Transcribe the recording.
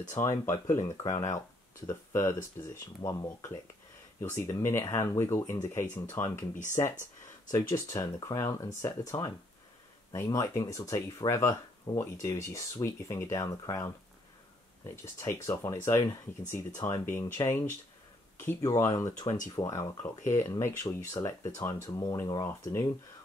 The time by pulling the crown out to the furthest position. One more click. You'll see the minute hand wiggle indicating time can be set. So just turn the crown and set the time. Now you might think this will take you forever. Well, what you do is you sweep your finger down the crown and it just takes off on its own. You can see the time being changed. Keep your eye on the 24-hour clock here and make sure you select the time to morning or afternoon.